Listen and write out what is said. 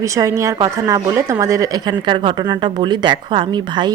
বিষয় নিয়ে আর কথা না বলে তোমাদের এখানকার ঘটনাটা বলি। দেখো, আমি ভাই